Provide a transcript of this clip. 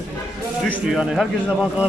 Düştü yani herkesin de bankalar.